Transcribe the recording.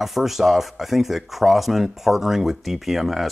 Now, first off, I think that Crosman partnering with DPMS